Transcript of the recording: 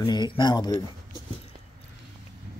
Malibu.